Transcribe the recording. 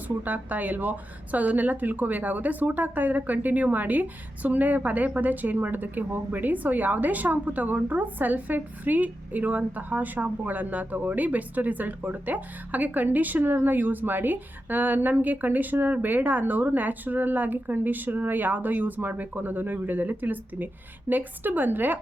Suit ಆಗ್ತಾ ಇಲ್ವೋ, so ಅದನ್ನೆಲ್ಲ ತಿಳ್ಕೊಬೇಕಾಗುತ್ತೆ. ಸೂಟ್ ಆಗ್ತಾ ಇದ್ದರೆ ಕಂಟಿನ್ಯೂ ಮಾಡಿ, ಸುಮ್ಮನೆ ಪದೇ ಪದೇ ಚೇಂಜ್ ಮಾಡೋದಕ್ಕೆ ಹೋಗಬೇಡಿ. ಸೊ ಯಾವುದೇ ಶಾಂಪು ತೊಗೊಂಡ್ರು ಸಲ್ಫೇಟ್ ಫ್ರೀ ಇರುವಂತಹ ಶಾಂಪುಗಳನ್ನು ತೊಗೊಳ್ಳಿ, ಬೆಸ್ಟ್ ರಿಸಲ್ಟ್ ಕೊಡುತ್ತೆ. ಹಾಗೆ ಕಂಡೀಷನರ್ನ ಯೂಸ್ ಮಾಡಿ. ನಮಗೆ ಕಂಡೀಷನರ್ ಬೇಡ ಅನ್ನೋರು ನ್ಯಾಚುರಲ್ ಆಗಿ ಕಂಡೀಷನರ್ ಯಾವುದೋ ಯೂಸ್ ಮಾಡಬೇಕು ಅನ್ನೋದನ್ನು ವಿಡಿಯೋದಲ್ಲಿ ತಿಳಿಸ್ತೀನಿ. ನೆಕ್ಸ್ಟ್ ಬಂದರೆ.